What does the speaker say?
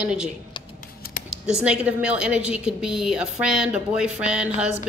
Energy. This negative male energy could be a friend, a boyfriend, husband.